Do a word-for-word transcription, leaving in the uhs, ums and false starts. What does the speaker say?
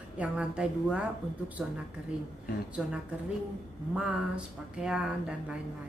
Yang lantai dua untuk zona kering. Hmm. Zona kering, emas, pakaian, dan lain-lain.